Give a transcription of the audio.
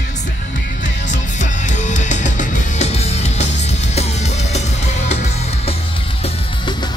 Inside me there's a fire that burns.